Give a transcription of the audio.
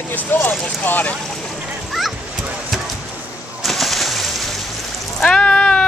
You still almost caught it. Oh!